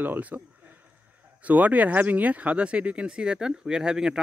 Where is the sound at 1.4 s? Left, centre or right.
Right.